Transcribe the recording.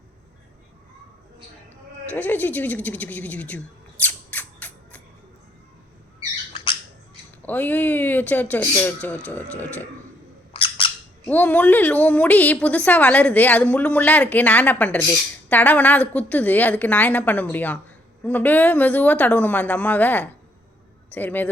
ஐயோ, சரி சரி சரி சரி சரி சரி சரி. உன் முடி புதுசாக வளருது, அது முள்ளு முள்ளாக இருக்குது. நான் என்ன பண்ணுறது? தடவுனா அது குத்துது, அதுக்கு நான் என்ன பண்ண முடியும்? உன்னை அப்படியே மெதுவாக தடவணுமா அந்த அம்மாவை? சரி, மெது.